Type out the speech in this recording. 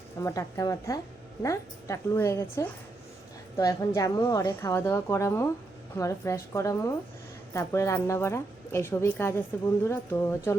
আমার টাক্কা মাথা না টাকলু হয়ে গেছে। তো এখন যামু, ওরে খাওয়া দাওয়া করামু, ওরে ফ্রেশ করামু, তারপরে রান্না বাড়া, এইসবই কাজ আছে বন্ধুরা। তো চলো।